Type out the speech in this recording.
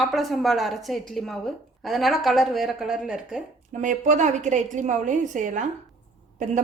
மாப்பிள சம்பாவில் அரைச்ச இட்லி மாவு, அதனால் கலர் வேறு கலரில் இருக்குது. நம்ம எப்போதும் அவிக்கிற இட்லி மாவுலேயும் செய்யலாம். இப்போ இந்த